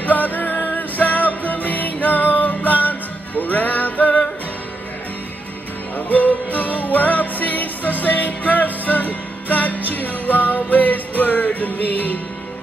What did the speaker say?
Brothers, El Camino runs forever. I hope the world sees the same person that you always were to me.